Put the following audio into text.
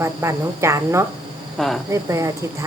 วัดบ้านหนองจานเนาะ ค่ะ ได้ไปอธิษฐ